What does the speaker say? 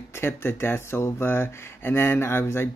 Tipped the desk over, and then I was like